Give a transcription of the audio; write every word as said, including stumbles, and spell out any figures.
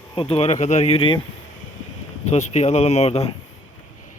O duvara kadar yürüyeyim. Tospi'yi alalım oradan.